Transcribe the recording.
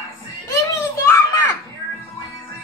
Louisiana.